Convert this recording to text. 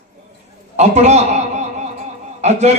આપણા આચાર્ય.